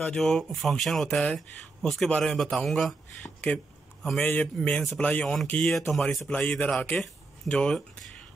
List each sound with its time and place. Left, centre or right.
0.0 s a man's voice: centre
3.4 s a sound: centre
4.2 s speech: left
4.6 s a man's voice: centre
6.3 s a man's voice: centre
6.6 s speech: left
7.4 s a man's voice: centre